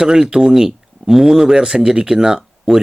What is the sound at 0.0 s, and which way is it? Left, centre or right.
Speech, centre.